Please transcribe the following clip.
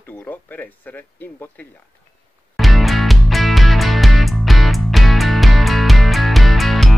Maturo per essere imbottigliato.